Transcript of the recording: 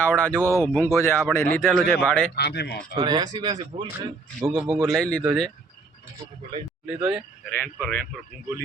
આવડા જુઓ, ભૂંગો છે, આપણે લીધેલું છે ભાડે. ભૂંગો ભૂંગો લઈ લીધો છે, લીધો છે. રેન્ટ પર ભૂંગો.